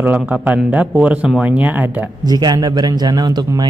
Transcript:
Perlengkapan dapur semuanya ada. Jika Anda berencana untuk main